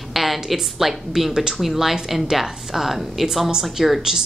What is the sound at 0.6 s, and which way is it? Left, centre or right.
Speech, centre.